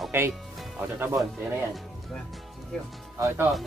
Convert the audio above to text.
Okay. O, Sir Tabon, sa'yo na yan. Thank you. O, ito.